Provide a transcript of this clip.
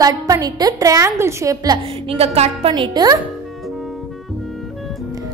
Cut பண்ணிவிட்டு triangle ஷேப்பில் நீங்கள் கட் பண்ணிவிட்டு.